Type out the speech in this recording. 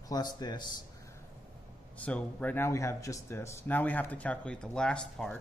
plus this. So right now we have just this. Now we have to calculate the last part.